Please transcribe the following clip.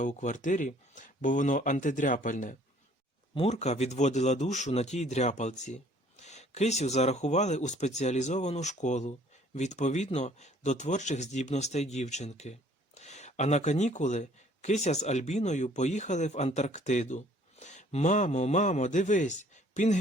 У квартирі, бо воно антидряпальне. Мурка відводила душу на тій дряпалці. Кисю зарахували у спеціалізовану школу, відповідно до творчих здібностей дівчинки. А на канікули Кися з Альбіною поїхали в Антарктиду. "Мамо, мамо, дивись, пінгвіни!"